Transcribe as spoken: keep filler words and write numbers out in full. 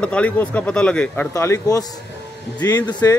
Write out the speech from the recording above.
अड़तालीस कोस का पता लगे। अड़तालीस कोस जींद से।